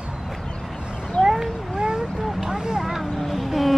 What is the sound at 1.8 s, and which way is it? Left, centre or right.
Vehicle, right.